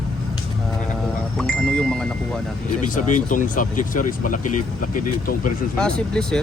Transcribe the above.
Kung ano yung mga nakuha natin, sir, sa Ibig sabihin itong subject, sir, is malaki laki din itong operation, sir. Possibly, sir.